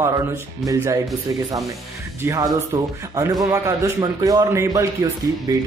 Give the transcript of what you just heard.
और अनुज मिल जाए एक दूसरे के सामने। जी हाँ दोस्तों, अनुपमा का दुश्मन कोई और नहीं बल्कि उसकी बेटी।